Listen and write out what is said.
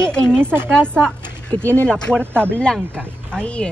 En esa casa que tiene la puerta blanca, ahí es.